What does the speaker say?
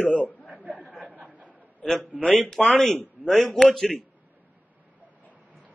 ગયો. એટલે નહીં પાણી નહીં ગોચરી.